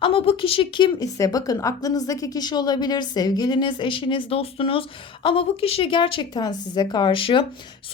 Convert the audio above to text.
Ama bu kişi kim ise bakın aklınızdaki kişi olabilir, sevgiliniz, eşiniz, dostunuz. Ama bu kişi gerçekten size karşı